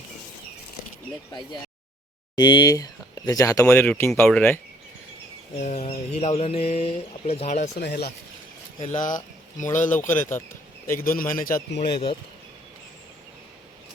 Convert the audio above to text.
ही त्याच्या हातामध्ये rooting powder आहे. ही लावल्याने आपलं झाड असतं ना, ह्याला मुळं लवकर येतात, 1-2 महिन्याच्या आत मुळं येतात.